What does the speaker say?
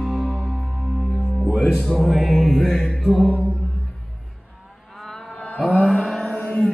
Questo vento.